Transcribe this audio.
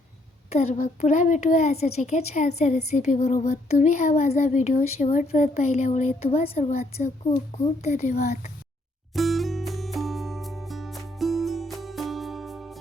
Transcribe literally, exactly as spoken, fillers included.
तर मग पुन्हा भेटूया अशाच एका छानशा रेसिपीबरोबर. तुम्ही हा माझा व्हिडिओ शेवटपर्यंत पाहिल्यामुळे तुम्हा सर्वांचं खूप खूप धन्यवाद.